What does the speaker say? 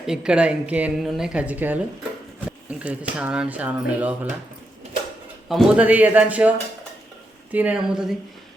ఇక్కడ ఇంకెన్ని ఉన్నాయి కజ్జికాయలు? ఇంకైతే చాలా అంటే చాలా ఉన్నాయి లోపల. ఆ మూతది యథాంశో తీనైనా మూతది.